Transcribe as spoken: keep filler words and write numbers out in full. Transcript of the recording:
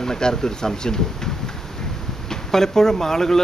സാധാരണക്കാർക്കൊരു സംശയം തോന്നും. പലപ്പോഴും ആളുകൾ.